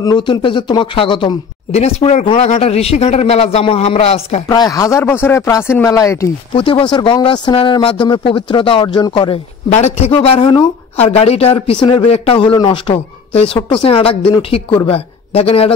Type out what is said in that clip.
নতুন পেজে তোমাকে স্বাগতম। দিনাজপুরের ঘোড়াঘাটের ঋষিঘাটের মেলা যাবো আমরা আজকে। প্রায় 1000 বছরের প্রাচীন মেলা এটি। প্রতি বছর গঙ্গা স্নানের মাধ্যমে পবিত্রতা অর্জন করে। বাড়ির থেকেও বার হনু আর গাড়িটার পিছনের ব্রেকটাও হলো নষ্ট, তো এই ছোট্ট আটাক দিনও ঠিক করবে। দেখেন এটা।